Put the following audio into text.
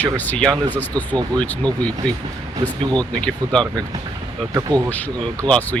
Росіяни застосовують новий тип безпілотників ударних такого ж класу.